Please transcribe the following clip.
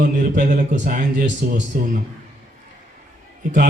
నిరుపేదలకు సాయం చేస్తూ వస్తూ ఉన్నాం. ఈ.